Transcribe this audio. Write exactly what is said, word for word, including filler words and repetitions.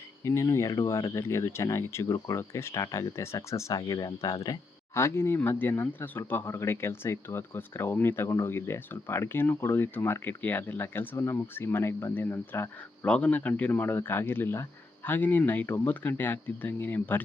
ಇನ್ನೇನು ಎರಡು ವಾರದಲ್ಲಿ ಅದು ಚೆನ್ನಾಗಿ ಚಿಗುರುಕೊಳ್ಳೋಕ್ಕೆ ಸ್ಟಾರ್ಟ್ ಆಗುತ್ತೆ, ಸಕ್ಸಸ್ ಆಗಿದೆ ಅಂತ ಆದರೆ. ಹಾಗೆಯೇ ಮಧ್ಯ ನಂತರ ಸ್ವಲ್ಪ ಹೊರಗಡೆ ಕೆಲಸ ಇತ್ತು, ಅದಕ್ಕೋಸ್ಕರ ಒಮ್ನಿ ತಗೊಂಡು ಹೋಗಿದ್ದೆ. ಸ್ವಲ್ಪ ಅಡುಗೆಯನ್ನು ಕೊಡೋದಿತ್ತು ಮಾರ್ಕೆಟ್ಗೆ, ಅದೆಲ್ಲ ಕೆಲಸವನ್ನು ಮುಗಿಸಿ ಮನೆಗೆ ಬಂದೆ. ನಂತರ ವ್ಲಾಗನ್ನು ಕಂಟಿನ್ಯೂ ಮಾಡೋದಕ್ಕಾಗಿರಲಿಲ್ಲ. ಹಾಗೆಯೇ ನೈಟ್ ಒಂಬತ್ತು ಗಂಟೆ ಆಗ್ತಿದ್ದಂಗೆ. ಭರ್ಜರಿ.